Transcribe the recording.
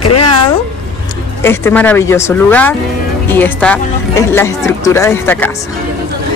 Creado este maravilloso lugar y esta es la estructura de esta casa.